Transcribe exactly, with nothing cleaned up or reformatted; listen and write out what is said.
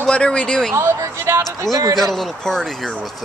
What are we doing? Oliver, get out of the Well, we got a little party here with